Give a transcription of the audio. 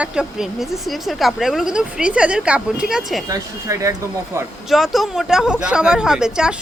একটা প্রিন্ট, নিচে স্লিভসের কাপড়, এগুলো কিন্তু ফ্রি সাইজের কাপড়, ঠিক আছে? 460 একদম অফার। যত মোটা হোক সবার হবে।